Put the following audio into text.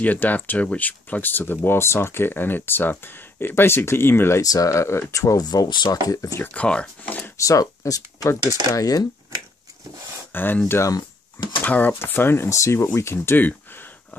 Adapter which plugs to the wall socket, and it basically emulates a 12-volt socket of your car. So let's plug this guy in and power up the phone and see what we can do.